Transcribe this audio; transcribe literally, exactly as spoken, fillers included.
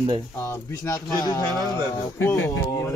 विश्वनाथमा को।